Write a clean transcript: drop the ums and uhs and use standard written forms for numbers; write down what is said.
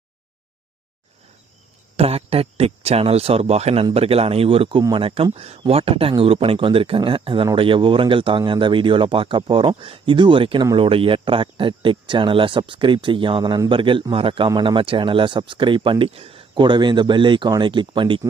Tractor tech channel சார்பாக நண்பர்கள் அனைவருக்கும் வணக்கம். வாட்டர் டேங்க் விற்பனைக்கு வந்திருக்காங்க. இதனுடைய விவரங்கள் தாங்க அந்த வீடியோவில் பார்க்க போகிறோம். இது வரைக்கும் நம்மளுடைய டிராக்டர் டெக் சேனலை சப்ஸ்கிரைப் செய்யாத நண்பர்கள் மறக்காமல் நம்ம சேனலை சப்ஸ்கிரைப் பண்ணி கூடவே இந்த பெல் ஐக்கானை கிளிக் பண்ணிக்கங்க.